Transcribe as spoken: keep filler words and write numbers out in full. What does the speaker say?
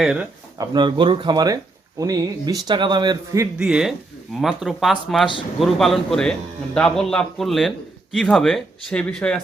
আপনার গরুর খামারে উনি বিশ টাকা দামের ফিড দিয়ে মাত্র পাঁচ মাস গরু পালন করে ডাবল লাভ করলেন কিভাবে, সে বিষয়ে।